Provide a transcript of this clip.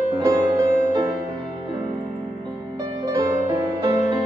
(no speech)